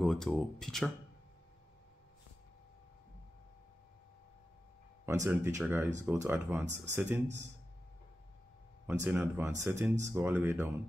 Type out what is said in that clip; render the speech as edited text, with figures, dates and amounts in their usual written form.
Go to picture. Once you're in picture, guys, go to advanced settings. Once you're in advanced settings, go all the way down.